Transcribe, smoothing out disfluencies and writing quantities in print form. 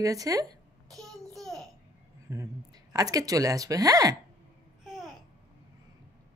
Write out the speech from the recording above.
গেছে? আজকে চলে আসবে। হ্যাঁ। হ্যাঁ।